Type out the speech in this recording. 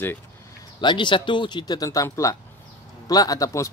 Lagi satu cerita tentang plug. Plug ataupun.